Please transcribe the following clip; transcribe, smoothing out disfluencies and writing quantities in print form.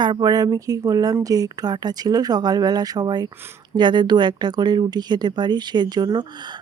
তারপরে আমি কি করলাম যে একটু আটা ছিল, সকালবেলা সবাই যাতে দু একটা করে রুটি খেতে পারি সেজন্য।